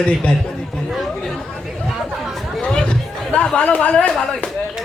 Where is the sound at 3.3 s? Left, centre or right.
Left.